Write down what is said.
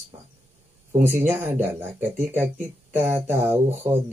Fungsinya adalah ketika kita tahu.